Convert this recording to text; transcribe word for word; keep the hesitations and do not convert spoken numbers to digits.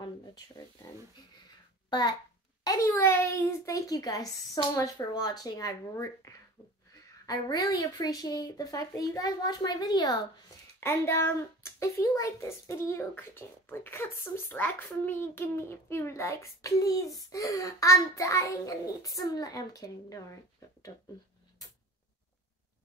unmature then. But anyways, thank you guys so much for watching. I re- I really appreciate the fact that you guys watch my video. And um, if you like this video, could you like cut some slack for me? Give me a few likes, please. I'm dying. I need some likes. I'm kidding. Don't worry. Don't, don't.